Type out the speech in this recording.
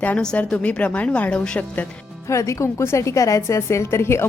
त्यानुसार तुम्ही प्रमाण वाढवू शकतात. हळदी कुंकूसाठी करायचे असेल तर ही.